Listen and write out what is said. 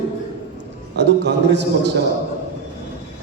ಅದು ಕಾಂಗ್ರೆಸ್ ಪಕ್ಷ.